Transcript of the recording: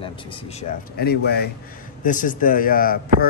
M2C shaft. Anyway, this is the